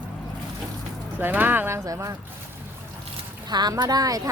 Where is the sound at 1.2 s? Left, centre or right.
Right.